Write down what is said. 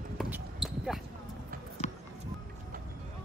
干。